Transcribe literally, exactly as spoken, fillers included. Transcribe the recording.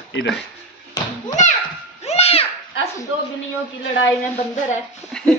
इधर। ऐसे दो बिल्लियों की लड़ाई में बंदर है।